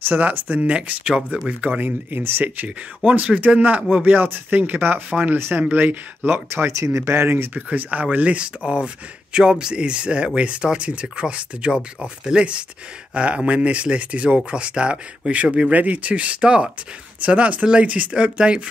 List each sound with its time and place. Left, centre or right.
0.2 s speech: right
0.7 s speech: right
2.4 s speech: right
3.0 s speech: right
3.3 s speech: right
4.0 s speech: right
7.5 s speech: right
15.7 s speech: right
17.2 s speech: right